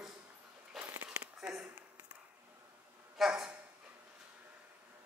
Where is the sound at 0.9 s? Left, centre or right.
Right.